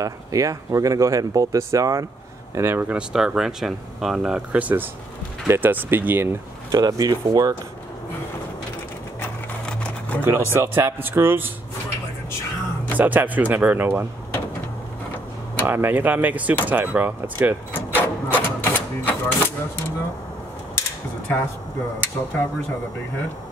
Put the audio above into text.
Yeah, we're gonna go ahead and bolt this on, and then we're gonna start wrenching on Chris's. Let us begin. Show that beautiful work. Good old self-tapping screws. Like a charm. Self-tap screws never hurt no one. All right, man, you're gonna make it super tight, bro. That's good. These garbage ass ones out, because the self-tappers have that big head.